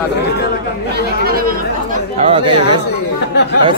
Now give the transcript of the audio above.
Ah, ok, ok.